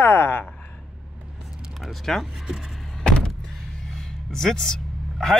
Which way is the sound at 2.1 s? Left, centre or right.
Centre.